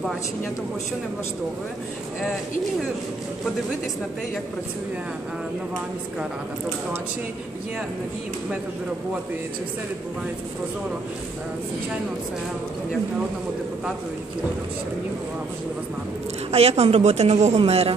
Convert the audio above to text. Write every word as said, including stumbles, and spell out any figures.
Бачення того, що не влаштовує, е, і подивитись на те, як працює е, нова міська рада. Тобто, чи є нові методи роботи, чи все відбувається прозоро. Е, Звичайно, це як народному депутату, який родом з Чернігова, важливо знати. А як вам робота нового мера?